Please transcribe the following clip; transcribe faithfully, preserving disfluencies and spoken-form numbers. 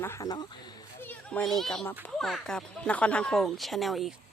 นะคะเนาะ เมื่อนี้ก็มาพอกับนครทางโค้ง Channel อีก